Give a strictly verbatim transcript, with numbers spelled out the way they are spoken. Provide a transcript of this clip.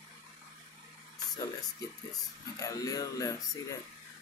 So let's get this. I got a little left. See that?